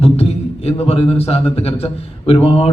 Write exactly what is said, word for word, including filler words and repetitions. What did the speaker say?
ബുദ്ധി എന്ന് പറയുന്ന ഒരു സാധനത്തെ കുറിച്ച് ഒരുപാട്.